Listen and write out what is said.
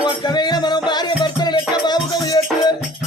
ఒక్కవేళ మనం భార్య భర్తలు లెక్క బావుకం చేస్తే.